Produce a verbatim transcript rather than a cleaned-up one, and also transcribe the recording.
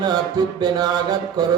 না, টিপবে না, আঘাত করবে।